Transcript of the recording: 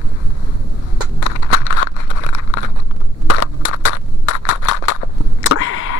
(no speech)